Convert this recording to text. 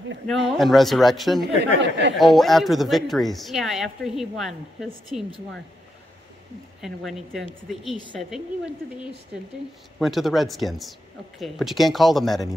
No. And resurrection? Oh, after the victories. Yeah, after he won, his teams won. And when he went to the East, I think he went to the East, didn't he? Went to the Redskins. Okay. But you can't call them that anymore.